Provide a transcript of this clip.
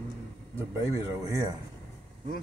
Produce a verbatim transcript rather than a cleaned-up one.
The baby's over here.